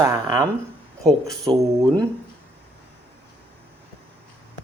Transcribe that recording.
360